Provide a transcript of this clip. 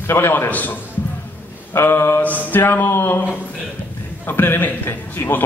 Ne parliamo adesso. Stiamo brevemente. Sì, molto.